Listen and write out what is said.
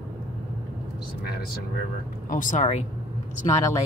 It's the Madison River. Oh, sorry. It's not a lake.